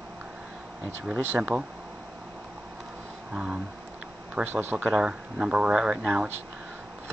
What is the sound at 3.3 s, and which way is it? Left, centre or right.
Speech, centre.